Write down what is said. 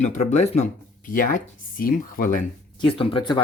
Приблизно 5-7 хвилин. Тістом працювати.